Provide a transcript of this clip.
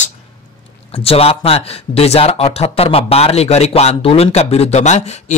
जवाफमा 2078मा barley गरेको आन्दोलनका विरुद्धमा।